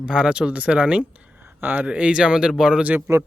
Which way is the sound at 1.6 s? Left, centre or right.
Right.